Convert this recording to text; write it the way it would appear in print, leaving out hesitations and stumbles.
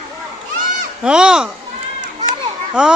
હા.